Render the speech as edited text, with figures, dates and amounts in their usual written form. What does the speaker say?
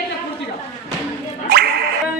పూర్తిగా.